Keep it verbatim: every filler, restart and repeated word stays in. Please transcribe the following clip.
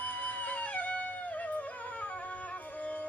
(no speech)